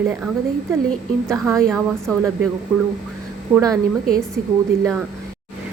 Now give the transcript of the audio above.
ಆಗದೇ ಇದ್ದಲ್ಲಿ ಇಂತಹ ಯಾವ ಸೌಲಭ್ಯಗಳು ಕೂಡ ನಿಮಗೆ ಸಿಗುವುದಿಲ್ಲ.